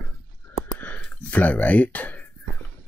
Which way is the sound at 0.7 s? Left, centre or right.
Left.